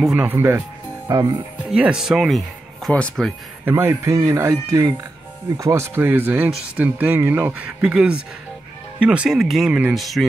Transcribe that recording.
Moving on from that, yes, Sony crossplay. In my opinion, I think crossplay is an interesting thing, you know, because, you know, seeing the gaming industry.